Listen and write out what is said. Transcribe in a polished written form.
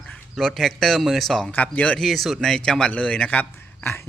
รถแทรกเตอร์มือสองครับ เยอะที่สุดในจังหวัดเลยนะครับอ่ะ